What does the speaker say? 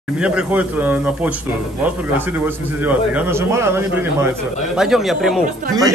Мне приходит на почту, вас пригласили в 89-й. Я нажимаю, она не принимается. Пойдем, я приму.